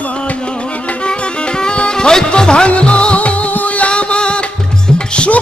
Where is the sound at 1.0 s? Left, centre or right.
Left.